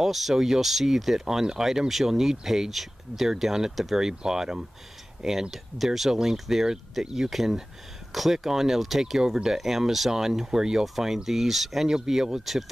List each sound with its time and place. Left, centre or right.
0.0 s speech: centre
4.0 s speech: centre
9.2 s speech: centre
9.6 s speech: centre
11.2 s speech: centre